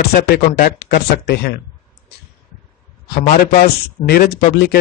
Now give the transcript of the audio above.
WhatsApp पे contact कर सकते हैं। हमारे पास नीरज।